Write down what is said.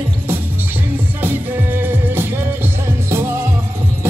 Senza di te che senso ha?